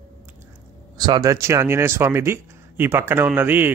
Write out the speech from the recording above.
So అది వచ్చి ఆంజనేయ స్వామిది, ఈ పక్కన ఉన్నది.